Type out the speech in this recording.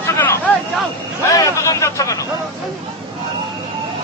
কেন? এতজন যাচ্ছ কেন?